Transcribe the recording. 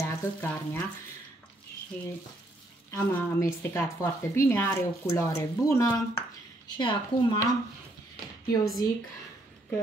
Leagă carnea și am amestecat foarte bine, are o culoare bună și acum eu zic că